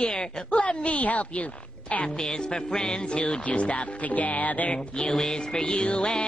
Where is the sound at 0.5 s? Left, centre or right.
Left.